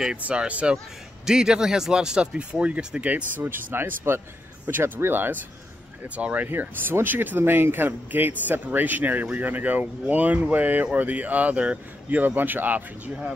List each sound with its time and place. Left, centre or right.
0.2 s speech: centre